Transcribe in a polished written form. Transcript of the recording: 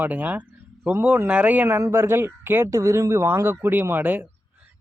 மாடுங்க. ரொம்ப நிறைய நண்பர்கள் கேட்டு விரும்பி வாங்கக்கூடிய மாடு.